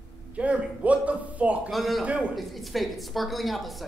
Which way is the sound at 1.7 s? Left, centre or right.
Centre.